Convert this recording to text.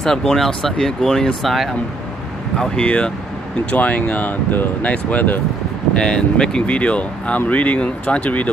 Instead of going outside, going inside, I'm out here enjoying the nice weather and making video. I'm trying to read the